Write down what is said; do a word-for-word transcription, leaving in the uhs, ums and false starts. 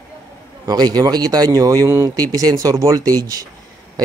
Okay, kung makikita nyo, yung T P sensor voltage.